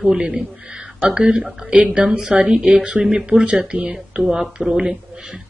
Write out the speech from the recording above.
वो ले लें। अगर एकदम सारी एक सुई में पुर जाती हैं तो आप परो लें।